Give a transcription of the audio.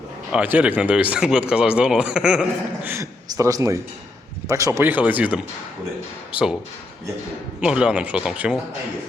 А, телек не дивився, так би відказався давно. Страшний. Так що, поїхали з'їздимо Куди? В село. Яку? Ну, глянемо, що там, к чому. А є.